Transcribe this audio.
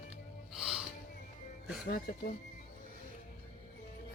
Het smaakt het wel.